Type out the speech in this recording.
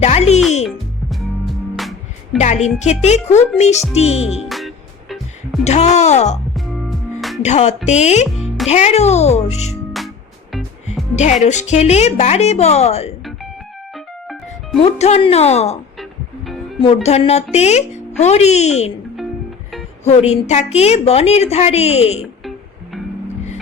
ডালিম। ডালিম খেতে খুব মিষ্টি। ঢ। ঢতে ঢেঁড়স। ঢেঁড়স খেলে বাড়ে বল। মূর্ধন্য। মূর্ধন্যতে হরিণ। হরিণ থাকে বনের ধারে।